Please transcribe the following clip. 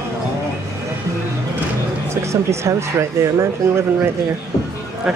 It's like somebody's house right there. Imagine living right there.